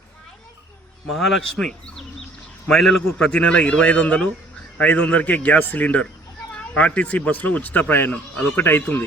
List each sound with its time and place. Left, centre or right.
1.0 s a man's voice: centre; by 9.0 s left